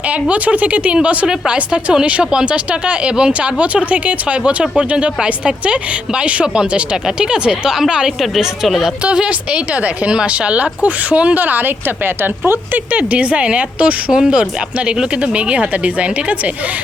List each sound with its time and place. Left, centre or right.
0.1 s speech: right
3.6 s speech: right
9.5 s speech: right
11.3 s speech: right
12.0 s speech: right
12.9 s speech: right
14.1 s speech: right